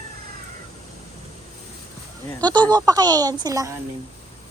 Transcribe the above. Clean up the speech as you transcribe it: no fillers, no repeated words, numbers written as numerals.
Ayan. Tutubo pa kaya yan sila? Anim.